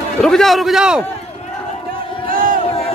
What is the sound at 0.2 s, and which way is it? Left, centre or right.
Speech, centre.